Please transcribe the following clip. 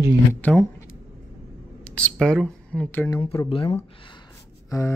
Então, espero não ter nenhum problema.